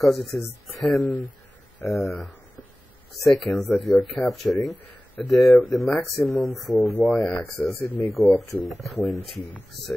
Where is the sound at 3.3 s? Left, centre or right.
Centre.